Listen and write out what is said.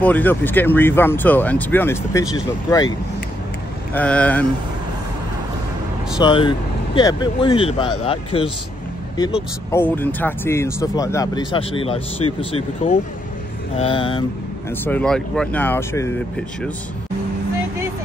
Boarded up, it's getting revamped up, and to be honest, the pictures look great. So yeah, a bit wounded about that because it looks old and tatty and stuff like that, but it's actually like super, super cool. And so like right now, I'll show you the pictures. So this